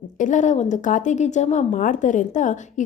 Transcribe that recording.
ಎಲ್ಲರ ಒಂದು ಖಾತೆಗೆ ಜಮಾ ಮಾಡ್ತಾರೆ ಅಂತ.